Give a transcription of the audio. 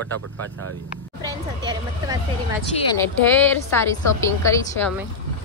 ફટાફટ પાછા આવીએ. ફ્રેન્ડ્સ, અત્યારે મતવા શેરીમાં છીએ અને ઢેર સારી શોપિંગ કરી છે અમે.